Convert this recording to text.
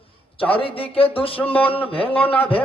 চারিদিকে দুশ্মন ভেঙো না।